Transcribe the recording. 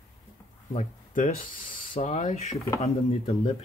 Like this side should be underneath the lip.